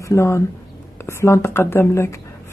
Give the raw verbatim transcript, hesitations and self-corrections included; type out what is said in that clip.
فلان، فلان تقدم لك.